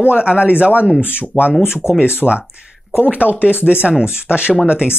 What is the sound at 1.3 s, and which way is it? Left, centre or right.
Speech, centre.